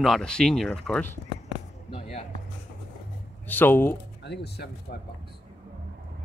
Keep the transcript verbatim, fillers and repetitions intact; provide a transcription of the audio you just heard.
Not a senior, of course. Not yet. So I think it was seventy-five bucks.